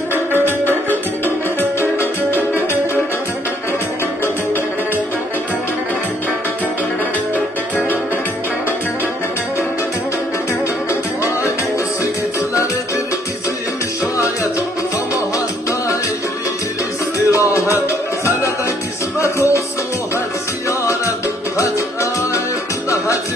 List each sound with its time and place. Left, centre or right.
0.1 s music: right
1.2 s music: left
12.4 s music: left
17.3 s music: left
20.6 s music: left